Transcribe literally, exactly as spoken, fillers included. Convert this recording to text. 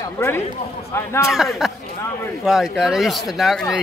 You ready? All right, now I'm ready. Now I'm ready. Right, got Eastern out in the